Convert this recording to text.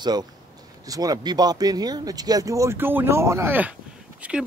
So just want to bebop in here, let you guys know what's going on. I just gonna